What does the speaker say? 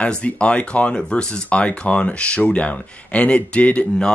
as the Icon versus Icon showdown, and it did not